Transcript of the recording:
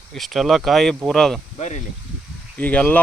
ಇಷ್ಟೆಲ್ಲ ಕಾಯಿ ಪೂರಾ ಬರ್ರಿ. ಈಗೆಲ್ಲ.